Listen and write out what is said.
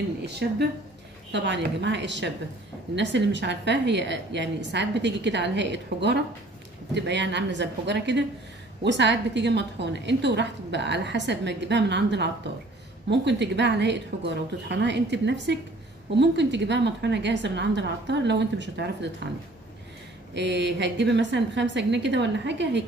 الشبه. طبعا يا جماعة الشبه الناس اللي مش عارفاها، هي يعني ساعات بتيجي كده على هيئة حجارة، بتبقى يعني عامله زي الحجارة كده، وساعات بتيجي مطحونه. انتوا وراحتك بقى على حسب ما تجيبها من عند العطار. ممكن تجيبها على هيئة حجارة وتطحنها انت بنفسك، وممكن تجيبها مطحونه جاهزة من عند العطار لو انت مش هتعرفي تطحنيها. هتجيبي مثلا ب5 جنيه كده ولا حاجة.